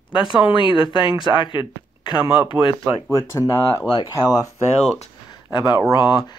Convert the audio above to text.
That's only the things I could come up with, like with tonight, like how I felt about Raw.